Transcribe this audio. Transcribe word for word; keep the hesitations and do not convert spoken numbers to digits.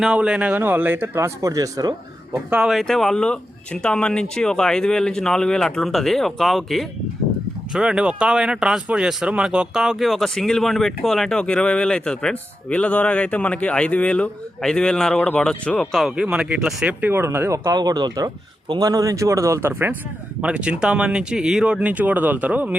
ఆవులైనా కానీ వాళ్ళు అయితే ట్రాన్స్పోర్ట్ చేస్తారు. ఒక్క ఆవు అయితే వాళ్ళు చింతామణి నుంచి ఒక ఐదు వేల నుంచి నాలుగు వేలు అట్లుంటుంది ఒక ఆవుకి. చూడండి, ఒక్క ఆవు అయినా ట్రాన్స్పోర్ట్ చేస్తారు. మనకి ఒక్క ఆవుకి ఒక సింగిల్ బండి పెట్టుకోవాలంటే ఒక ఇరవై వేలు అవుతుంది ఫ్రెండ్స్. వీళ్ళ ద్వారా అయితే మనకి ఐదు వేలు, ఐదు వేలున్నర కూడా పడవచ్చు ఒక్క ఆవుకి. మనకి ఇట్లా సేఫ్టీ కూడా ఉన్నది. ఒక్క ఆవు కూడా తోలుతారు. పుంగనూరు నుంచి కూడా తోలుతారు ఫ్రెండ్స్. మనకి చింతామణి నుంచి ఈ రోడ్ నుంచి కూడా తోలుతారు.